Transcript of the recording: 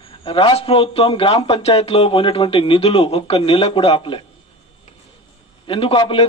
రాష్ట్ర ప్రభుత్వం గ్రామ పంచాయతీలో పోయినటువంటి నిధులు ఒక్క నెల కూడా ఆపలే. ఎందుకు ఆపలేదు?